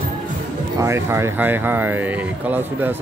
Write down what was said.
Hai hai hai hai. Kalau sudah.